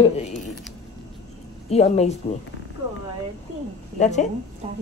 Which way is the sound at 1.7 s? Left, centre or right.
Centre.